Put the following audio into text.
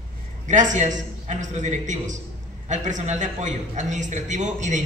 Gracias a nuestros directivos, al personal de apoyo administrativo y de